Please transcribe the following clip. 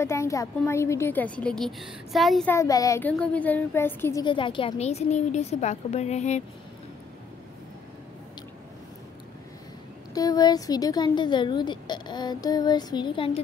बताएं कि आपको हमारी वीडियो कैसी लगी। साथ ही साथ बेल आइकन को भी ज़रूर प्रेस कीजिएगा ताकि आप नई से नई वीडियो से बाखबर रहें। तो व्यूअर्स वीडियो के अंदर।